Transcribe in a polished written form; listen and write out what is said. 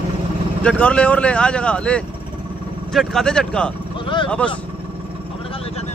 झटका और ले, और ले, आ जगह ले, झटका दे झटका। हाँ बस।